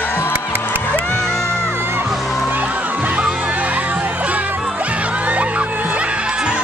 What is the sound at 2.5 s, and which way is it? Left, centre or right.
Music, right.